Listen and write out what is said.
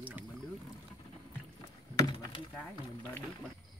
Với lộn bên đước. Bên đây ba khía cái, mình bên đước.